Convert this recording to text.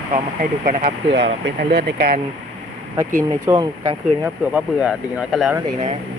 ก็มาให้ดูกันนะครับเผื่อเป็นทางเลือกในการ มากินในช่วงกลางคืนครับเผื่อว่าเบื่อตีน้อยกันแล้วนั่นเองนะ